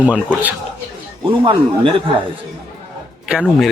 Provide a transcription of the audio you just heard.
অনুমান করছেন? অনুমান মেরে ফেলা হয়েছে। কেন মেরে?